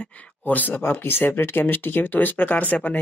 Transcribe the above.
और सब आपकी सेपरेट केमिस्ट्री के। तो इस प्रकार से अपन।